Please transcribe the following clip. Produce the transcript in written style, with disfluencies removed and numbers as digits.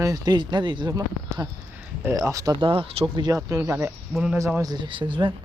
Ne dedim ben? Haftada çok video atmıyorum yani, bunu ne zaman izleyeceksiniz ben?